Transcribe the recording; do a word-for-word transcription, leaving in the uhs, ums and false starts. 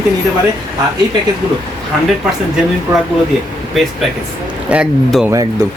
নিতে পারে। আর এই প্যাকেজগুলো hundred percent genuine প্রোডাক্টগুলো দিয়ে বেস্ট প্যাকেজ। একদম একদম।